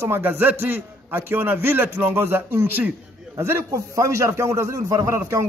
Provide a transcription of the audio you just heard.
Gazeti akiona vile tunaongoza nchi. Nazidi kufahamisha rafiki yangu, tazidi kunifarafara rafiki yangu.